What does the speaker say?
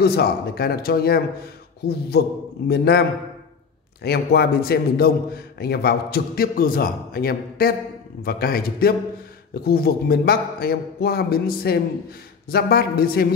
Cơ sở để cài đặt cho anh em. Khu vực miền Nam, anh em qua bến xe miền Đông, anh em vào trực tiếp cơ sở, anh em test và cài trực tiếp. Khu vực miền Bắc, anh em qua bến xe Giáp Bát, bến xe.